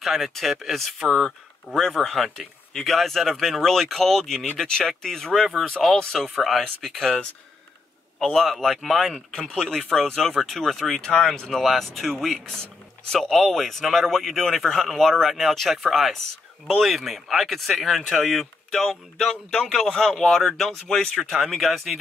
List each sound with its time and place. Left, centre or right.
0.0 s speech: centre
8.2 s speech: centre
11.0 s speech: centre
21.4 s speech: centre